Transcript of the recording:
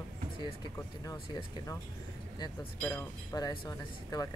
Si es que continúo, si es que no. Entonces, pero para eso necesito vacaciones.